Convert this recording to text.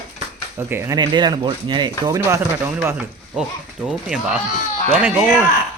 Okay, അങ്ങനെ എന്റെ കയ്യിലാണ് ബോൾ. ഞാൻ ടോമിന് പാസ് ഇടാം, ടോമിന് പാസ് ഇടും. ഓ, ടോമിന് ഞാൻ പാസ്. ടോമേ ഗോൾ.